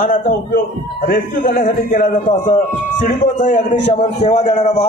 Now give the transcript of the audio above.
वाहनाचा उपयोग रेस्क्यू करण्यासाठी केला जातो. असं सिडकोचं अग्निशमन सेवा देणारा वाहन.